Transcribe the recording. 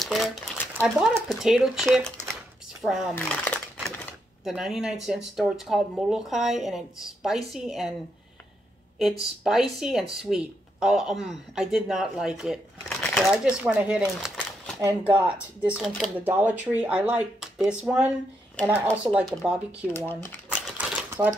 There. I bought a potato chip from the 99-cent store. It's called Molokai, and it's spicy and sweet. I did not like it. So I just went ahead and got this one from the Dollar Tree. I like this one, and I also like the barbecue one. So I